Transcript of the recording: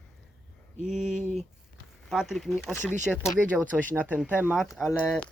I Patryk mi oczywiście powiedział coś na ten temat, ale